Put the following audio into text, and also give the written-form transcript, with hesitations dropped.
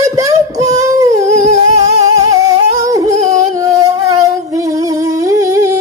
الله العظيم.